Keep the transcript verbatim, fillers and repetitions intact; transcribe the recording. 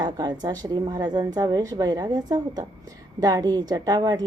त्या काळचा श्री महाराजांचा वेश बैराग्याचा होता. दाढी जटा वाढली.